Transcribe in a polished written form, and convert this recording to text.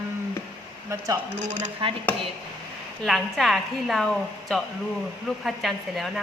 มาเจาะรูนะคะเด็กๆ หลังจากที่เราเจาะรูรูปพระจันทร์เสร็จแล้วนะ